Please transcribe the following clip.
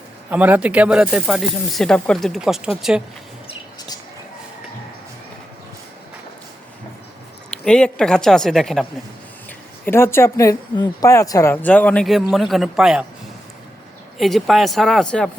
আমার হাতে ক্যামেরাতে partition set up করতে একটু কষ্ট হচ্ছে। এই একটা খাঁচা আছে দেখেন আপনি, এটা হচ্ছে আপনার পায়া ছাড়া, যা অনেকে মনে করেন পায়া, এই যে পায়া ছাড়া আছে।